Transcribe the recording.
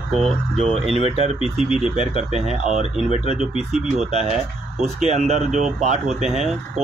को जो inverter PCB repair करते हैं और इन्वर्टर जो पीसीबी होता है उसके अंदर जो पार्ट होते हैं।